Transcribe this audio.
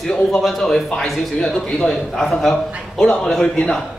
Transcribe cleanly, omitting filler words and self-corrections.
少 overrun，所以快少少，因為都幾多嘢同大家分享。好啦，我哋去片啦。